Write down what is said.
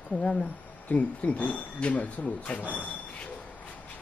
Kugama. Ting ting te yamai tsülu tsülu.